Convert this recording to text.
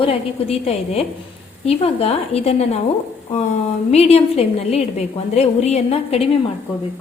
ಜೋರಾಗಿ ಕುದೀತಾ ಇದೆ. ಇವಾಗ ಇದನ್ನು ನಾವು ಮೀಡಿಯಂ ಫ್ಲೇಮ್ನಲ್ಲಿ ಇಡಬೇಕು, ಅಂದರೆ ಉರಿಯನ್ನು ಕಡಿಮೆ ಮಾಡ್ಕೋಬೇಕು.